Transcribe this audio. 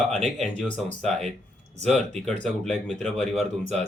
अनेक NGO संस्था आहेत. जर तिकडचा कुठला एक मित्रपरिवार तुमचा.